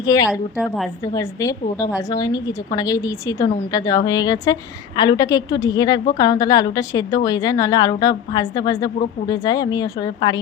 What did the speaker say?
আলুটা ভাজতে ভাজতে পুরোটা ভাজা হয়নি, কিছুক্ষণ আগেই দিয়েছি, তো নুনটা দেওয়া হয়ে গেছে। আলুটাকে একটু ঢেকে রাখবো, কারণ তাহলে আলুটা সেদ্ধ হয়ে যায়, নাহলে আলুটা ভাজতে ভাজতে পুরো পুড়ে যায়। আমি আসলে পারি।